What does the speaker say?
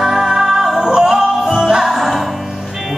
Walk the line.